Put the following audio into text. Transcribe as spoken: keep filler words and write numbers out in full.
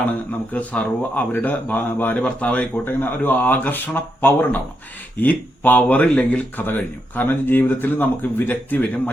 നമുക്ക് സർവ്വ അവരുടെ ഭാ- ഭാര്യ ഭർത്താവായിക്കോട്ടെ, ഇങ്ങനെ ഒരു ആകർഷണ പവർ ഉണ്ടാവണം. ഈ പവർ ഇല്ലെങ്കിൽ കഥ കഴിഞ്ഞു. കാരണം ജീവിതത്തിൽ നമുക്ക് വിരക്തി വരും.